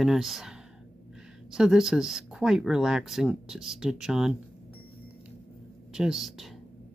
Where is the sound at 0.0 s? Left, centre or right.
Centre.